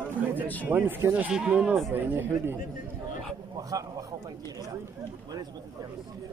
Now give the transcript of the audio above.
Wan fkan-asen 42 iḥuliyen.